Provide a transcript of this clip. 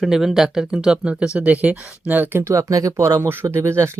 নেবেন। ডাক্তার কিন্তু আপনার কাছে দেখে কিন্তু আপনাকে পরামর্শ দেবে যে আসলে।